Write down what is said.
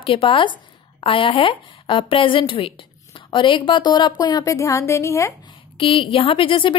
आपके पास आया है प्रेजेंट वेट। और एक बात और आपको यहाँ पे ध्यान देनी है कि यहाँ पे जैसे।